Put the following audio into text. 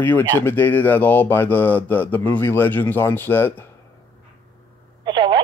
Were you intimidated at all by the movie legends on set? Is that what?